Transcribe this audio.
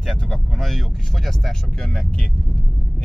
Látjátok, akkor nagyon jó kis fogyasztások jönnek ki.